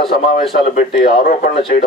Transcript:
సమావేశాలు పెట్టి ఆరోపణలు చేయడం.